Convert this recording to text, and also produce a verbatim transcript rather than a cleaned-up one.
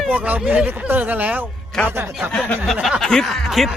พวกเรามีเฮลิคอปเตอร์กันแล้ว ครับ ขับเครื่องบินกันแล้ว คิดคิด